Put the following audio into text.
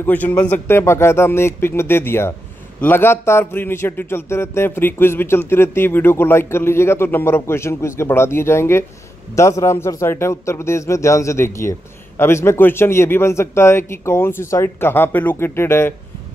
Question बन सकते हैं, बाकायदा हमने एक पिक में दे दिया। लगातार फ्री इनिशिएटिव चलते रहते हैं, फ्री क्विज भी चलती रहती है। वीडियो को लाइक कर लीजिएगा तो number of question quiz के बढ़ा दिए जाएंगे। 10 रामसर साइट है उत्तर प्रदेश में, ध्यान से देखिए। अब इसमें क्वेश्चन ये भी बन सकता है कि कौन सी साइट कहाँ पे लोकेटेड है।